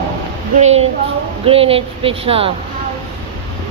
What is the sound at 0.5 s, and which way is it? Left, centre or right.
Speech, right.